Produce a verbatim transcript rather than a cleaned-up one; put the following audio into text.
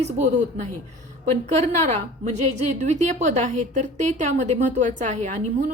बोध होत नाही, पण करणारा म्हणजे जे द्वितीय पद आहे तर ते त्यामध्ये महत्वाचं आहे आणि म्हणून.